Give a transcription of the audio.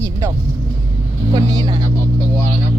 หินดอก คนนี้นะ ครับออกตัวแล้วครับ